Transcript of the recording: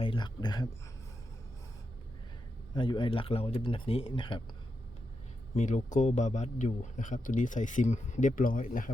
หลักนะครับ หน้า UI หลักเราจะเป็นแบบนี้นะครับ มีโลโก้Brabus อยู่นะครับ ตัวนี้ใส่ซิมเรียบร้อยนะครับ